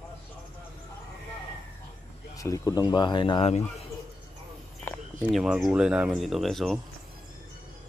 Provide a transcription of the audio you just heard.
Sa likod ng bahay namin. Yan yung mga gulay namin dito guys, oh.